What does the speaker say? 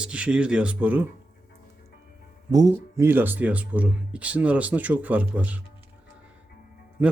Eskişehir diasporu. Bu Milas diasporu. İkisinin arasında çok fark var. Ne